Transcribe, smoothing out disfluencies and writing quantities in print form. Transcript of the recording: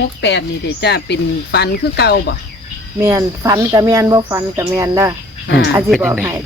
68นี่เด้จ้าเป็นฟันคือเก่าบ่ แม่นฝันก็แม่นบ่ฝันก็แม่นเด้อ อาจสิบอกให้